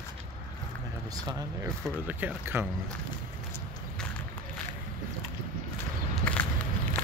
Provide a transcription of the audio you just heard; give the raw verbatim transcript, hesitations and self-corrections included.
They have a sign there for the catacomb.